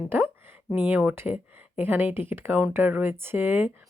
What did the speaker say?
নিয়ে ওঠে। এখানেই টিকিট কাউন্টার রয়েছে।